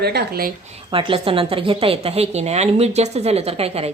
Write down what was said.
टाकलंय, वाटलंच तर नंतर घेता येतं, आहे की नाही? आणि मीठ जास्त झालं तर काय करायचं?